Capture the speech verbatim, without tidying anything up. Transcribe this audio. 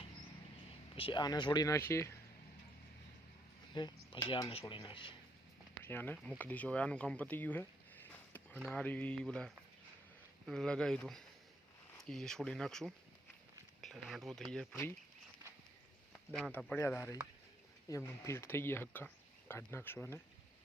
પછી આને છોડી નાખીએ અને પછી આને છોડી નાખીએ, પછી આને મૂકી દઈશું. હવે આનું કામ પતી ગયું છે અને આ રહી ઓલા લગાવી હતું એ છોડી નાખશું, એટલે આંટવો થઈ જાય ફ્રી. દાંતા પડ્યા હતા રહી, એમનું ફીટ થઈ ગયા હક્કા, કાઢી નાખશું એને.